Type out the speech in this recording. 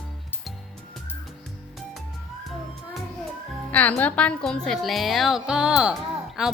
เมื่อปั้นกลมเสร็จแล้วก็เอา